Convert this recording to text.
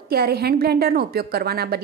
ત્યારે હેન્ડ બ્લેન્ડરનો ઉપયોગ કરવાના બદલે.